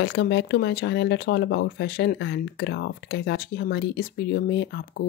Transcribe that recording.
Welcome back to my channel, it's all about fashion and craft. Guys, आज की हमारी इस वीडियो में आपको